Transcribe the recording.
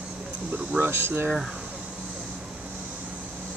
A little bit of rust there.